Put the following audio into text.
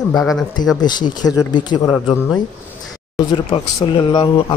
বাগানের থেকে বেশি খেজুর বিক্রি করার জন্যই। হুজুর পাক সাল্লাল্লাহু।